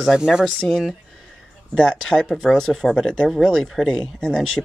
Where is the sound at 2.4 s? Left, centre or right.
Centre.